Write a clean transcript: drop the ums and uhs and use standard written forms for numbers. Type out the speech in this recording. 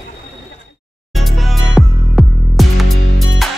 (no speech)